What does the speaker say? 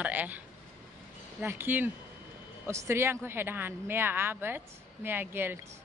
Ah, laakiin Austriyaanka waxay dhahaan "Mehr Arbeit, mehr Geld."